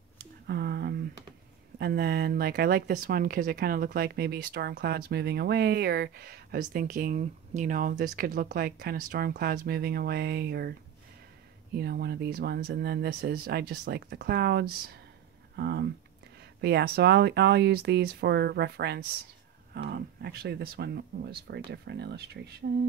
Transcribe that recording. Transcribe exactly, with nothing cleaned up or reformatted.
Um, and then like I like this one 'cause it kinda looked like maybe storm clouds moving away, or I was thinking, you know, this could look like kinda storm clouds moving away, or, you know, one of these ones. And then this is, I just like the clouds. Um, but yeah, so I'll, I'll use these for reference. Um, actually, this one was for a different illustration.